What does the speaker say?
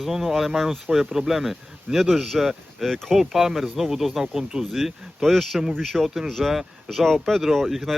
Sezonu, ale mają swoje problemy. Nie dość, że Cole Palmer znowu doznał kontuzji, to jeszcze mówi się o tym, że João Pedro, ich